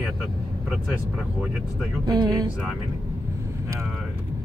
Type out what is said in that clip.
Этот процесс проходят, сдают эти экзамены.